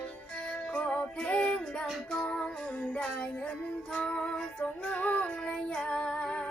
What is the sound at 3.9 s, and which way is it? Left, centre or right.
Female singing, centre.